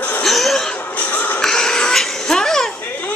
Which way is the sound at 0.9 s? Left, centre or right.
Left.